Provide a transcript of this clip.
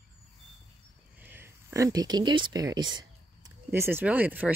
I'm picking gooseberries. This is really the first